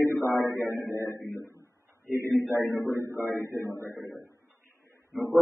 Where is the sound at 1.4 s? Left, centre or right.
Right.